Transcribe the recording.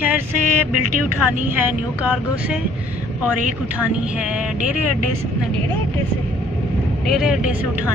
शहर से बिल्टी उठानी है न्यू कार्गो से, और एक उठानी है डेरे अड्डे से, डेरे अड्डे से उठानी।